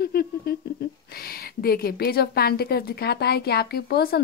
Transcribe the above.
देखिए, page of pentacles दिखाता है कि आपके पर्सन।